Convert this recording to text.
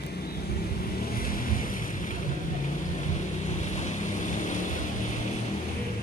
(no speech)